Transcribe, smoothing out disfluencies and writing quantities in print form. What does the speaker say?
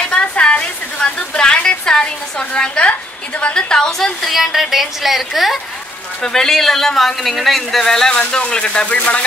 சாரீஸ் இது வந்து பிராண்டட் சாரின்னு சொல்றாங்க. இது வந்து 1300 ரேஞ்சில் இருக்கு. இப்போ வெளியிலலாம் வாங்குனீங்கன்னா இந்த விலை வந்து உங்களுக்கு டபுள் மடங்கு.